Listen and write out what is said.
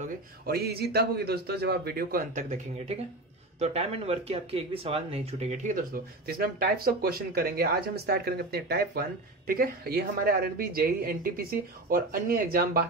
और ये इजी तब होगी दोस्तों जब आप वीडियो को अंत तक देखेंगे, ठीक है। तो time and work की आपकी एक भी सवाल नहीं छूटेगी, ठीक है दोस्तों। तो इसमें हम types of question करेंगे। आज हम स्टार्ट करेंगे अपने टाइप 1, ठीक है। ये हमारे RRB, JE, NTPC और अन्य एग्जाम।